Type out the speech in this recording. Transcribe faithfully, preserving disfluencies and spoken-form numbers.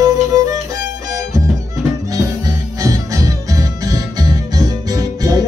(no speech)